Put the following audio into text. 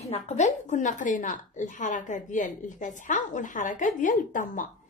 حنا قبل كنا قرينا الحركة ديال الفتحة والحركة ديال الضمة.